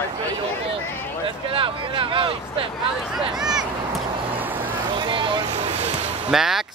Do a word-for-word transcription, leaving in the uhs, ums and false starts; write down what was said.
Let's get out, get out, Ali, step, Ali, step. Max.